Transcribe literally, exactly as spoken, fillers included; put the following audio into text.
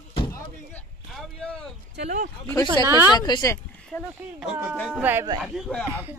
चलो खुश है खुश है खुश है। चलो फिर बाय बाय।